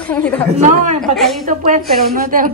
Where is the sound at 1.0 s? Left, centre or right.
Centre.